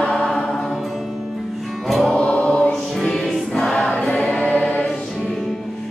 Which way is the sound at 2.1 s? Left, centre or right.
Left.